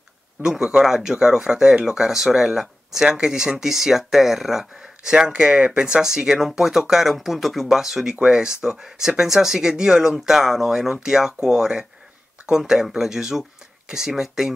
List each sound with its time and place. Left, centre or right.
0.4 s speech: centre